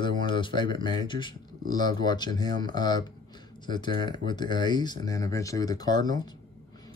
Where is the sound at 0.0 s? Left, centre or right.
Centre.